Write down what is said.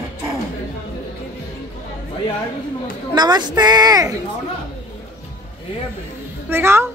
नमस्ते, दिखाओ।